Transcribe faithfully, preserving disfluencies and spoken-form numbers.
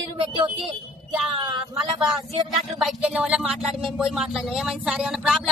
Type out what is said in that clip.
పెట్టి వచ్చి మళ్ళీ సీరియల్ డాక్టర్ బయటకు వెళ్ళిన వాళ్ళే మాట్లాడి మేము పోయి మాట్లాడినాం. ఏమైంది సార్, ఏమైనా ప్రాబ్లం?